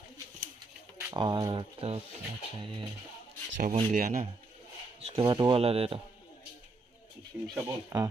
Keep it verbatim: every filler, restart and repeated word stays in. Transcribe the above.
और तो क्या चाहिए? साबुन लिया ना, उसके बाद वो वाला दे दो। साबुन। हाँ।